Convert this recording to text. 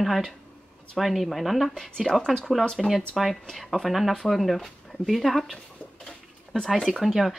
Halt zwei nebeneinander. Sieht auch ganz cool aus, wenn ihr zwei aufeinanderfolgende Bilder habt. Das heißt, ihr könnt ja